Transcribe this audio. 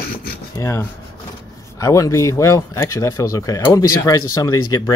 Yeah. I wouldn't be, well, actually that feels okay. I wouldn't be surprised if some of these get